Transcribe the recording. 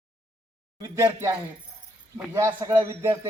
विद्यार्थी आहेत. मग ह्या सगळ्या विद्यार्थी.